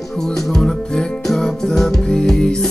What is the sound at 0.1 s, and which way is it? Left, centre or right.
Music, centre.